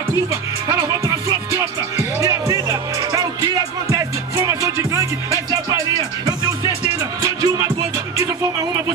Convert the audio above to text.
Curva, ela volta nas suas costas. E a vida é o que acontece. Formação de gangue, essa é a palhinha. Eu tenho certeza só de uma coisa, que se eu formar uma,